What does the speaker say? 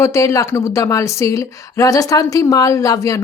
73 લાખનો મુદ્દામાલ સીલ. રાજસ્થાનથી માલ લાવ્યાનું.